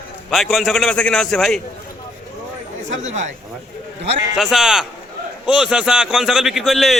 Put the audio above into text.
ভাই, কোন ছাগলটা বেচা কিনা হচ্ছে ভাই? চাচা, ও চাচা, কোন ছাগল বিক্রি করলে?